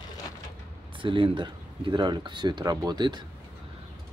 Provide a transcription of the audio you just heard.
Цилиндр, гидравлика, все это работает.